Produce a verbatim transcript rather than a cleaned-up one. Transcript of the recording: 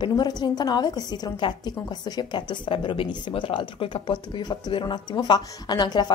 Numero trentanove, questi tronchetti con questo fiocchetto starebbero benissimo, tra l'altro col cappotto che vi ho fatto vedere un attimo fa, hanno anche la